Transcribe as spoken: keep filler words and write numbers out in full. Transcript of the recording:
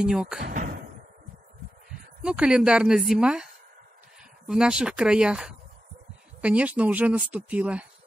Денек. Ну, календарная зима в наших краях, конечно, уже наступила.